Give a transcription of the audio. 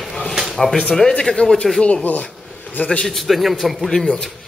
А представляете, каково тяжело было затащить сюда немцам пулемет?